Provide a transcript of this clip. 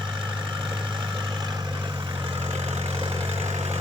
(no speech)